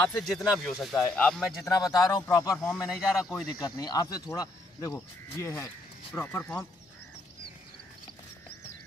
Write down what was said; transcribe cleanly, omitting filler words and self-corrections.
आपसे जितना भी हो सकता है, आप मैं जितना बता रहा हूँ प्रॉपर फॉर्म में नहीं जा रहा, कोई दिक्कत नहीं। आपसे थोड़ा देखो ये है प्रॉपर फॉर्म।